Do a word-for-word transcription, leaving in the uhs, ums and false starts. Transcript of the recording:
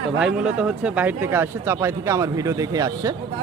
তো ভাই মূলত হচ্ছে বাহির থেকে আসছে, চাপাই থেকে আমার ভিডিও দেখে আসছে।